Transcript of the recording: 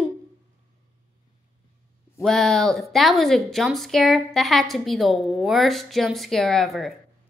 Well, if that was a jump scare, that had to be the worst jump scare ever.